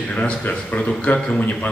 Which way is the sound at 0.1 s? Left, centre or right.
Left.